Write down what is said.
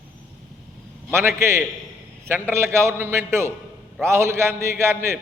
మనకి central government Rahul Gandhi గారిని.